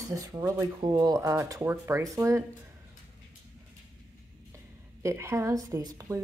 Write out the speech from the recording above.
This really cool Torq bracelet. It has these blue